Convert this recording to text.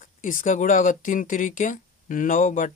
इसका गुणा होगा 3 तिरिके 9।